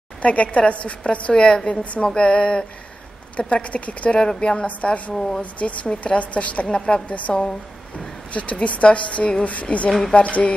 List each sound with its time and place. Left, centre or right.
0.2 s a woman's voice: left
1.3 s speech: left
3.3 s a woman's voice: left
4.4 s speech: left
5.1 s speech: centre
5.4 s a woman's voice: left
9.8 s speech: centre
10.1 s a woman's voice: left